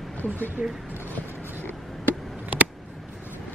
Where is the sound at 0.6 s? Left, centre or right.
Right.